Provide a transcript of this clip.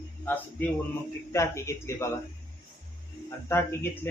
असं देऊन मग ती टाकी घेतली बघा. आणि टाकी घेतली.